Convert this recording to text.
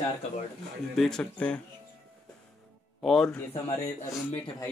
ये देख सकते हैं। और ये हमारे रूममेट है भाई।